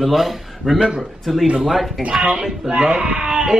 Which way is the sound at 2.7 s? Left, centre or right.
Right.